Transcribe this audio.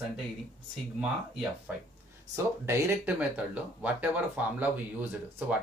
అంటే ఇది sigma FI. So direct మెథడ్లో whatever formula we used, so.